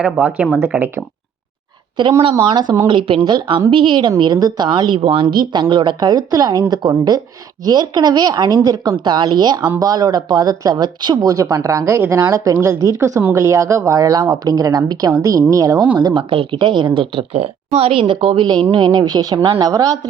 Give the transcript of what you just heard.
பாக்கியம் வந்து கிடைக்கும். திருமணமான சுமங்கலி பெண்கள் அம்பிகையிடம் இருந்து தாலி வாங்கி தங்களோட கழுத்தில் அணிந்து கொண்டு ஏற்கனவே அணிந்திருக்கும் தாலியை அம்பாலோட பாதத்தில் வச்சு பூஜை பண்ணுறாங்க. இதனால் பெண்கள் தீர்க்க சுமங்கலியாக வாழலாம் அப்படிங்கிற நம்பிக்கை வந்து இன்னி அளவும் வந்து மக்கள்கிட்ட இருந்துகிட்ருக்கு. மாதிரி இந்த கோவிலில் இன்னும் என்ன விசேஷம்னா, நவராத்திரி.